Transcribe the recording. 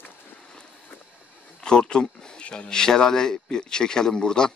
Tortum şelale bir çekelim buradan.